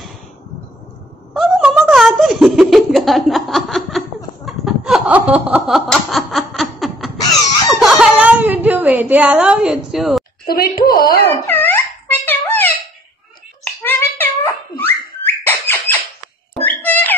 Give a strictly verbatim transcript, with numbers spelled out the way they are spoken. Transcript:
ओ मम्मा को आता नहीं गाना। I love you too, बेटे, I love you too. तू मिठू हो।